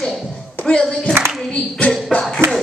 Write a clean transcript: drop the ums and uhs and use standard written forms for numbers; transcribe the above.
Real the community brick by brick.